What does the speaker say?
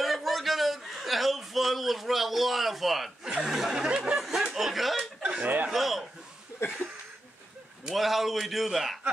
If we're gonna have fun, let's have a lot of fun. Okay? Yeah. So, how do we do that?